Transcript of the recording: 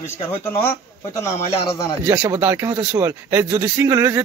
Abiskar hoito no, hoito nam aile añára zanai. Ji, accá, bodda, arekkán hotá sual. Zodi single óile